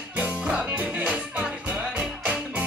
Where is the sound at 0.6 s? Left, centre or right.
Right.